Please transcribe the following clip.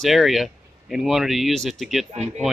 Area and wanted to use it to get from point